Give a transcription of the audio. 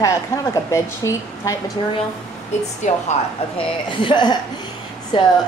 Kind of like a bed sheet type material. It's still hot, okay? So.